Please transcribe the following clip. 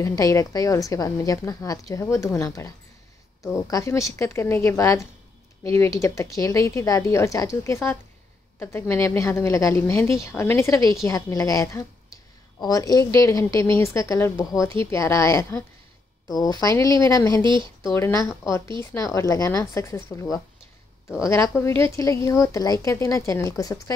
घंटा ही रख पाई और उसके बाद मुझे अपना हाथ जो है वो धोना पड़ा। तो काफ़ी मशक्क़त करने के बाद मेरी बेटी जब तक खेल रही थी दादी और चाचू के साथ, तब तक मैंने अपने हाथों में लगा ली मेहंदी और मैंने सिर्फ एक ही हाथ में लगाया था और 1-1.5 घंटे में ही उसका कलर बहुत ही प्यारा आया था। तो फाइनली मेरा मेहंदी तोड़ना और पीसना और लगाना सक्सेसफुल हुआ। तो अगर आपको वीडियो अच्छी लगी हो तो लाइक कर देना, चैनल को सब्सक्राइब।